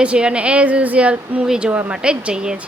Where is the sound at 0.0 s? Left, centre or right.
Centre.